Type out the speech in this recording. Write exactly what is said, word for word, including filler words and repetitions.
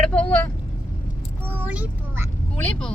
പോവുക? സ്കൂളിൽ പോവാ. സ്കൂളിൽ.